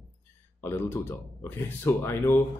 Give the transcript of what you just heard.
A little total. Okay, so I know